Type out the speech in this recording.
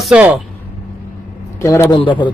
Camera বন্ধ আপাতত।